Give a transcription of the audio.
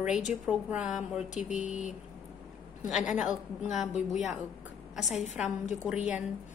Radio program or TV nga an-anaek nga buybuyaek aside from the Korean.